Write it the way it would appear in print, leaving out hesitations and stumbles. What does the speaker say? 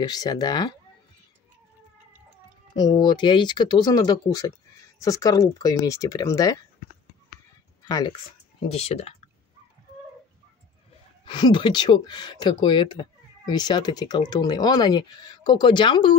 Да? Вот, яичко тоже надо кусать. Со скорлупкой вместе прям, да? Алекс, иди сюда. Бачок такой это. Висят эти колтуны. Вон они. Коко-джамбы.